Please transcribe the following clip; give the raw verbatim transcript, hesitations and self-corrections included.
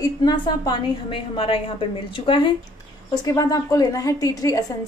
इतना सा पानी हमें हमारा यहाँ पे मिल चुका है। उसके बाद आपको लेना है tea tree essence.